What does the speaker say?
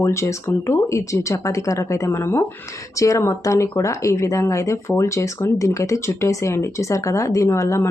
Fold చేసుకుంటూ ఈ చపాతీ కర్రకైతే మనము చీర మొత్తాన్ని కూడా ఈ విధంగా అయితే ఫోల్డ్ చేసుకొని దీనికైతే చుట్టేసేయండి. చూసారు కదా, దీనివల్ల.